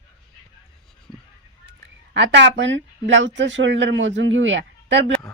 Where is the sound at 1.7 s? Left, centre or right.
Right.